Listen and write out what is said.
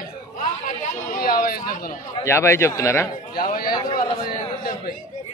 55 చెప్తున్నారా? 55, 65, 70.